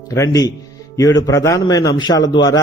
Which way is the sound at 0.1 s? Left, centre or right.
Centre.